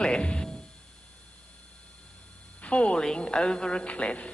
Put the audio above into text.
Cliff. Falling over a cliff.